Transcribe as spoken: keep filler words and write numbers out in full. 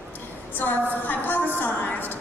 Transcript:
So I've hypothesized.